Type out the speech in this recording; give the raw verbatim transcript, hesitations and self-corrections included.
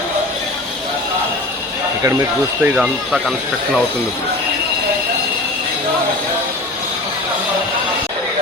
ఇక్కడ మీరు చూస్తే ఇదంతా కన్స్ట్రక్షన్ అవుతుంది ఇప్పుడు.